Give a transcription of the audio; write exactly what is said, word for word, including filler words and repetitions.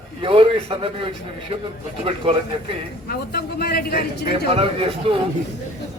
ఎవరు ఈ సన్న బియ్యం వచ్చిన విషయం మీరు గుర్తుపెట్టుకోవాలని చెప్పి మా ఉత్తమ్ కుమార్ రెడ్డి గారు ఇచ్చిన నేను మనవి చేస్తూ.